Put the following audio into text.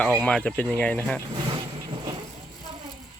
ออกมาจะเป็นยังไงนะฮะ